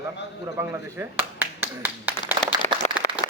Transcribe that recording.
পুরো বাংলাদেশে।